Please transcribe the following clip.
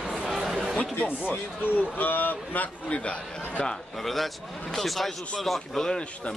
Muito bom gosto. Na culinária. Tá. Não é verdade? Então, você faz o stock blanche também?